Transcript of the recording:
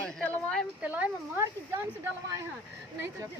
तेलवाए में मार के जान से डलवाए हैं, नहीं तो।